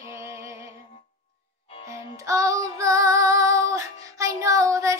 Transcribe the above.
Him. And although I know that